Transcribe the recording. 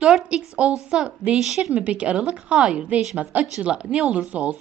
4x olsa değişir mi peki aralık? Hayır, değişmez. Açıla ne olursa olsun.